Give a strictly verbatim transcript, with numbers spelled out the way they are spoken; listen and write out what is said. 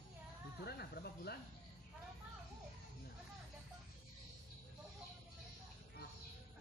Liburan lah berapa bulan? Kalau tahu. Nah. Mana ada, Pak? Bohong mereka. Ah.